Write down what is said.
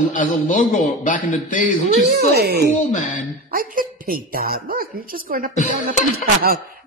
As a logo back in the days, which is so cool, man. I could paint that. Look, you're just going up and down, up and down.